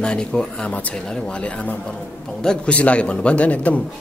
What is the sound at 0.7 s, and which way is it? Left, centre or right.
A man's voice, left.